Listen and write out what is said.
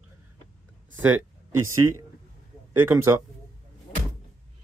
C'est ici et comme ça.